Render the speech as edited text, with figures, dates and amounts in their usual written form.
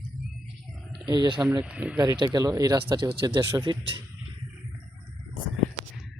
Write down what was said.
এই যে সামনে গাড়িটা গেল, এই রাস্তাটি হচ্ছে 150 ফিট।